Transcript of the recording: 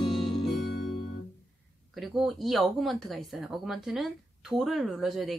2, 1. 그리고 이 어그먼트가 있어요. 어그먼트는 도를 눌러줘야